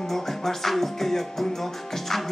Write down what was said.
Марсу Элкея Бруно.